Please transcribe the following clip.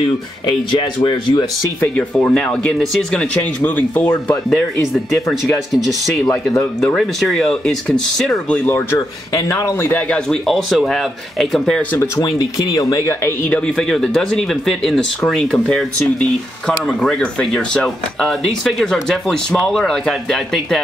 to a Jazwares UFC figure for now. Again, this is going to change moving forward, but there is the difference. You guys can just see, like, the Rey Mysterio is considerably larger, and not only that, guys, we also have a comparison between the Kenny Omega AEW figure that doesn't even fit in the screen compared to the Conor McGregor figure. So these figures are definitely smaller. Like, I think that